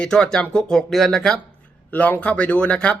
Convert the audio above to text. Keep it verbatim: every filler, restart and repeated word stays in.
มีโทษจำคุก หก เดือนนะครับ ลองเข้าไปดูนะครับ